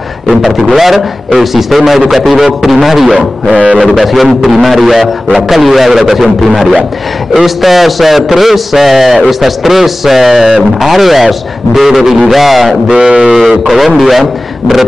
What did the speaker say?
En particular, el sistema educativo primario, la educación primaria, la calidad de la educación primaria. Estas tres áreas de debilidad de Colombia.